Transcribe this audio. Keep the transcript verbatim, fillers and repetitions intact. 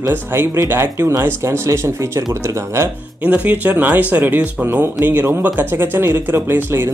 Plus hybrid active noise cancellation feature கொடுத்துருக்காங்க. இந்த feature நாய்ஸை reduce பண்ணும். நீங்கள் ரொம்ப கச்ச கச்சன்னு இருக்கிற பிளேஸில்.